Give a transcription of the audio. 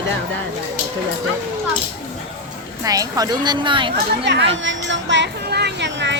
ได้ได้ได้ช่วยยายเจ๊ ไหนขอดูเงินหน่อย ขอดูเงินหน่อย เอาเงินลงไปข้างล่างยังไง